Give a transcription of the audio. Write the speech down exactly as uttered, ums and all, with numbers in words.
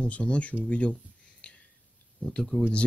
Ночью, увидел вот такой вот.